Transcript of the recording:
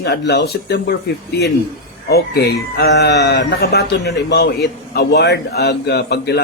Nga adlaw, September 15. Okay. Nakabaton eon imaw it award ag pagkilaea.